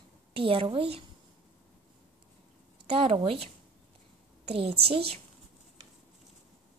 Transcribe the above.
Первый, второй, третий.